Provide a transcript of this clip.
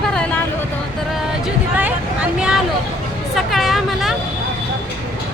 भरायला आलो होतो, तर ज्योतिताई आणि मी आलो सकाळी आम्हाला.